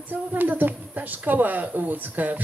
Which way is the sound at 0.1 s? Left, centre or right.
Right.